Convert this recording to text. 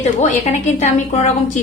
দেবো। এখানে কিন্তু আমি কোনো রকম।